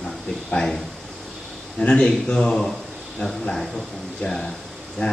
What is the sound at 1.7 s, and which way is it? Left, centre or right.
A man's voice, centre.